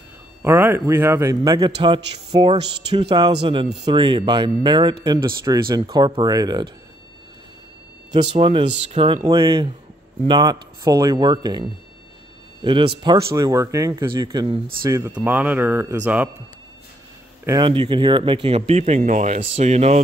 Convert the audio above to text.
All right, we have a Megatouch Force 2003 by Merit Industries Incorporated. This one is currently not fully working. It is partially working because you can see that the monitor is up and you can hear it making a beeping noise, so you know